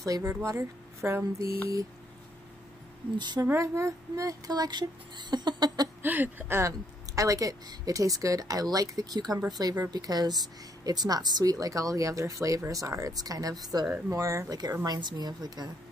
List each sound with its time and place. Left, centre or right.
0.0 s speech: right
3.5 s speech: right
6.0 s speech: right
7.2 s a woman's voice: right
13.8 s speech: right
14.1 s a woman's voice: right
14.9 s speech: right